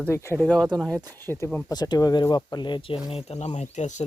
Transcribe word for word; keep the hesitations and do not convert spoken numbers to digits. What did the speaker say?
ते खेडेगावातून आहेत, शेतीपंपासाठी वगैरे वापरले, ज्यांनी त्यांना माहिती असेल.